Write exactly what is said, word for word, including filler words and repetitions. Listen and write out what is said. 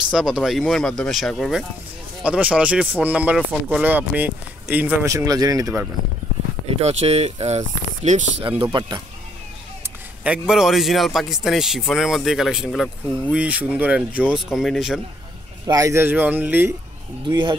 WhatsApp অথবা ইমোয়ের মাধ্যমে share করবে, অথবা সরাসরি ফোন নাম্বারে ফোন করলেও আপনি এই ইনফরমেশনগুলো জেনে নিতে পারবেন। এটা হচ্ছে স্লিভস অ্যান্ড দোপাট্টা, একবার অরিজিনাল পাকিস্তানি শিফনের মধ্যে এই কালেকশনগুলো খুবই সুন্দর অ্যান্ড জোস কম্বিনেশন। প্রাইস আসবে অনলি দুই হাজার।